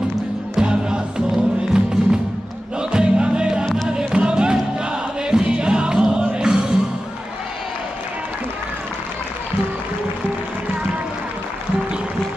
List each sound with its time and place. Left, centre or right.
0.6 s music: right